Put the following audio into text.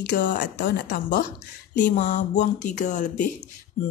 3 atau nak tambah 5, buang 3 lebih.